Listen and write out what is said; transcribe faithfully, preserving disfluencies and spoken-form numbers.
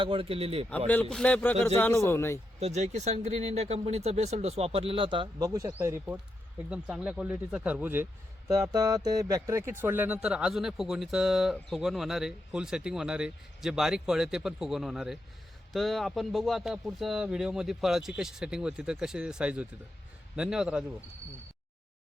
लागवड केलेली आहे प्लॉटची. आपल्याला कुठल्याही प्रकारचा जय अनुभव नाही. तर जय किसान ग्रीन इंडिया कंपनीचा बेसल डोस वापरलेला होता. बघू शकता रिपोर्ट, एकदम चांगल्या क्वालिटीचा खरबूज आहे. तर आता ते बॅक्टेरिया किट सोडल्यानंतर अजूनही फुगवणीचं फुगवण होणार आहे, फुल सेटिंग होणार आहे. जे बारीक फळ आहे ते पण फुगवण होणार आहे. तर आपण बघू आता पुढच्या व्हिडिओमध्ये फळाची कशी सेटिंग होती, तर कशी साईज होती. तर धन्यवाद राजू भाऊ.